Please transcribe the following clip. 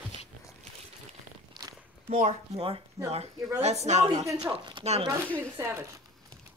More, more, more. No, your brother. No, That's not enough. He's gonna choke. Your Not enough. brother's gonna be the savage.